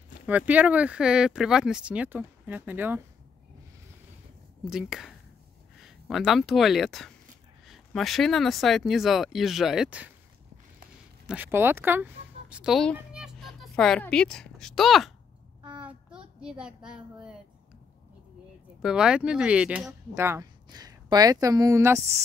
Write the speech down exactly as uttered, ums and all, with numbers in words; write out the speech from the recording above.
Во-первых, э, приватности нету, понятное дело. Диньк. Вон там туалет. Машина на сайт не заезжает. Наша палатка, стол, fire pit. Что? А тут иногда бывают медведи. Бывают медведи, да. Поэтому у нас.